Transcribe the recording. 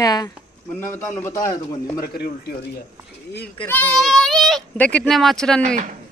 मन्ना बताने बताया तो कोनी, मेरे करी उल्टी हो रही है। देख कितने मच्छर अन्वी।